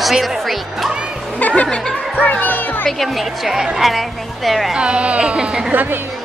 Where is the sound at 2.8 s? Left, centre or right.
Centre.